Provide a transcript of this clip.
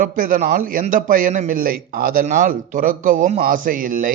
துறப்பதனால் எந்த பயனும் இல்லை. ஆதலால் துறக்கவும் ஆசையில்லை.